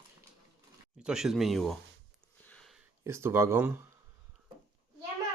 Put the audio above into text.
I to się zmieniło. Jest tu wagon.